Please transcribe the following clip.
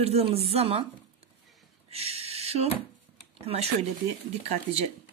Kırdığımız zaman şu hemen şöyle bir dikkatlice.